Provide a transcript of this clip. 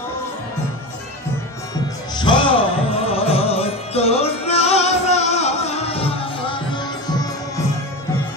Satyanarayan.